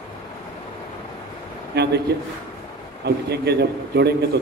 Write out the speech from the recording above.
यहाँ देखिए, अब लिखेंगे, जब जोड़ेंगे तो।